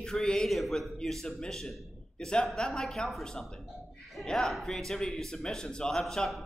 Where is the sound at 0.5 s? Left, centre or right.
Centre.